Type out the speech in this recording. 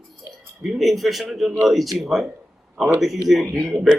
বিভিন্ন ইনফেকশনের জন্য ইচিং হয়। আমরা দেখি যে বিভিন্ন।